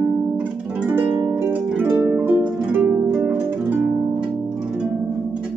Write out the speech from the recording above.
(no speech)